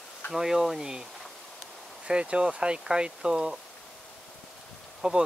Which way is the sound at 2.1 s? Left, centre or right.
Right.